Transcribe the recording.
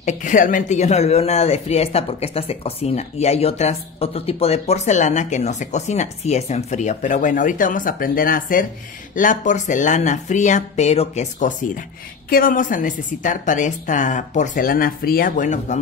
Es que realmente yo no le veo nada de fría esta porque esta se cocina y hay otro tipo de porcelana que no se cocina, sí es en frío. Pero bueno, ahorita vamos a aprender a hacer la porcelana fría, pero que es cocida. ¿Qué vamos a necesitar para esta porcelana fría? Bueno, pues vamos